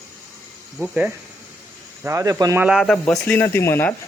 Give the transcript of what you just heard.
Book आहे, राहू दे. पण मला आता बसली ना ती मनात.